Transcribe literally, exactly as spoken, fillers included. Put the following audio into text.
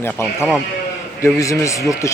Yapalım. Tamam, dövizimiz yurt dışı.